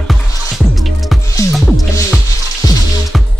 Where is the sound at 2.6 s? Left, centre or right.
Left.